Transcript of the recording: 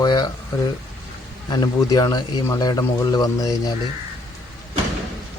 പോയ ഒരു അനുഭൂതിയാണ് ഈ മലയുടെ മുകളിൽ വന്നു കഴിഞ്ഞാൽ.